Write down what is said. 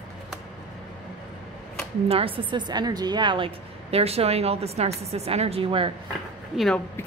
Narcissist energy, yeah, like they're showing all this narcissist energy where, you know,